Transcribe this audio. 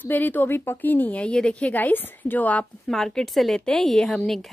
Berry तो अभी पकी नहीं है। ये देखिए गाइस, जो आप मार्केट से लेते हैं, ये हमने।